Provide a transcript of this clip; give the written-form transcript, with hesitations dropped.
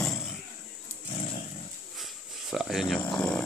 Fáj a nyakad.